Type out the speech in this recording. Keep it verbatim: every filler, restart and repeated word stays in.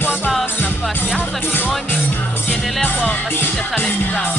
Kuwapa nafasi hasa vyuoni, tukiendelea kuwahamasisha talent zao.